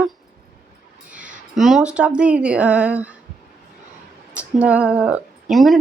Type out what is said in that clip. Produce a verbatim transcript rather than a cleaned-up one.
Most of the இந்த immunity.